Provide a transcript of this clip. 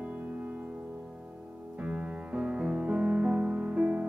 (no speech)